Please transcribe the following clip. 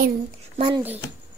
In Monday.